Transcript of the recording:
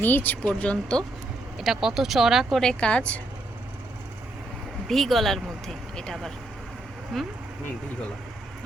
নিচ পর্যন্ত। এটা কত চড়া করে কাজ, ভি গলার মধ্যে এটা আবার। ভি গলা।